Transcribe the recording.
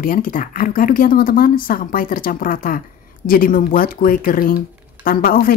Kemudian kita aduk-aduk ya teman-teman sampai tercampur rata. Jadi membuat kue kering tanpa oven.